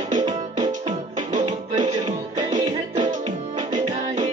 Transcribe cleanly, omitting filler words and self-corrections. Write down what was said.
मोहब्बत हो गई है तो।